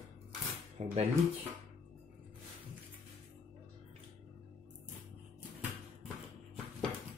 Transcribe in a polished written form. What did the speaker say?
Удалить.